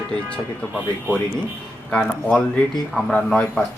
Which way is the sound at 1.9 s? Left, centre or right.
Centre.